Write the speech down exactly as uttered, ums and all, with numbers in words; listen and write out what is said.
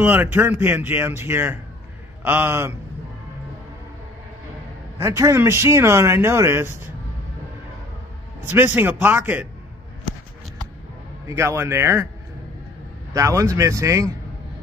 A lot of turn pan jams here. Um, I turned the machine on, I noticed it's missing a pocket. You got one there. That one's missing.